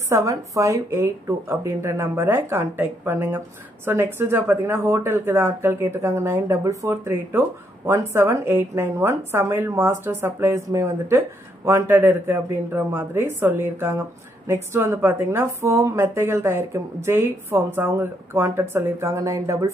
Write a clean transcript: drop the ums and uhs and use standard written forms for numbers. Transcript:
7582 அப்படின்ற நம்பரை கான்டாக்ட் பண்ணுங்க. So next job பார்த்தீங்கன்னா ஹோட்டலுக்கு தான் ஆட்கள் கேட்டிருக்காங்க. 9443217891. சமையல் மாஸ்டர் சப்ளைஸுமே வந்துட்டு வாண்டட் இருக்குது அப்படின்ற மாதிரி சொல்லியிருக்காங்க. நெக்ஸ்ட் வந்து பார்த்தீங்கன்னா ஃபோம் மெத்தைகள் தயாரிக்கும் ஜெய் ஃபோம்ஸ் அவங்க வாண்டட் சொல்லியிருக்காங்க. 9.